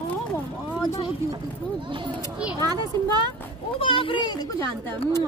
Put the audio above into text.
कहाँ था सिम्बा? ओ बाप रे, देखो जानता है।